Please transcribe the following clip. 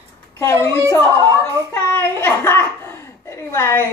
Can we talk? Okay. Anyway.